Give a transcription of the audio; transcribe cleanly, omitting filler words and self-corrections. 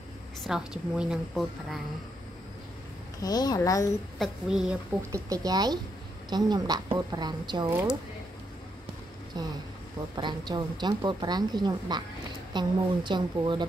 ស្រុះជាមួយនឹងពោតបារាំង។ OK ឥឡូវទឹកវាពុះតិចតិចហើយ អញ្ចឹងខ្ញុំដាក់ពោតបារាំងចូល។ ចា ពោតបារាំងចូល។ អញ្ចឹងពោតបារាំងគឺខ្ញុំដាក់ទាំងមូលអញ្ចឹង ព្រោះ